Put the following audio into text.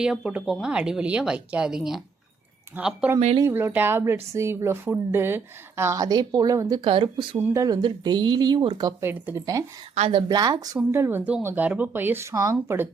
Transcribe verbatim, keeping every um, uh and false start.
போட்டுக்கோங்க, அடிவழியாக வைக்காதீங்க. அப்புறமேலு இவ்வளோ டேப்லெட்ஸு, இவ்வளோ ஃபுட்டு, அதே போல் வந்து கருப்பு சுண்டல் வந்து டெய்லியும் ஒரு கப் எடுத்துக்கிட்டேன். அந்த பிளாக் சுண்டல் வந்து உங்கள் கர்ப்பப்பையை ஸ்ட்ராங் படுத்தும்.